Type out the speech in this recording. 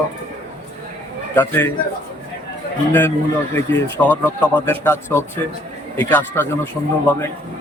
যাতে উন্নয়নমূলক এই যে শহর রক্ষা বাঁধের কাজ চলছে, এই কাজটা যেন সুন্দরভাবে।